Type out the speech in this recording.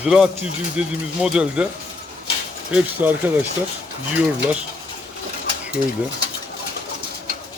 Ziraat civcivi dediğimiz modelde hepsi arkadaşlar yiyorlar. Şöyle.